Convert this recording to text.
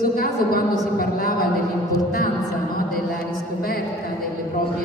Questo caso, quando si parlava dell'importanza, no, della riscoperta delle proprie